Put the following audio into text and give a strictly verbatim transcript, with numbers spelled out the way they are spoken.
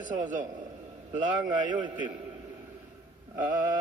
So zo la ngai oi tin.